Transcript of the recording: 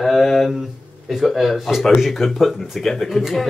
It's got. I suppose you could put them together, couldn't you?